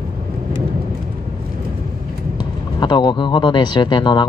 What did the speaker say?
あと5分ほどで終点の名